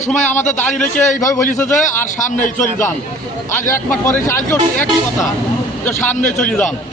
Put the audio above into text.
সময় আমাদের দাঁড়িয়ে রেখে এইভাবে বলেছে যে আর সামনেই চলে যান। আজ এক মাস পরে এসে আজকেও একই কথা যে সামনে চলে যান।